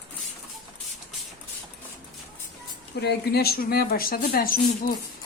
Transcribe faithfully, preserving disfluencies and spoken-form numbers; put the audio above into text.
Buraya güneş vurmaya başladı. Ben şimdi bu